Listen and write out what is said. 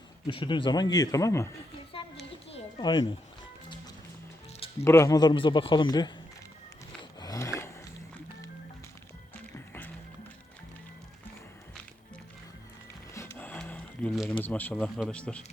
Üşüdüğün zaman giy, tamam mı? İstiyorsam geri giyerim. Aynen. Brahmalarımıza bakalım bir. Güllerimiz maşallah arkadaşlar.